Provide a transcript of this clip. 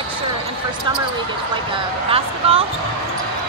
And for summer league, it's like a basketball.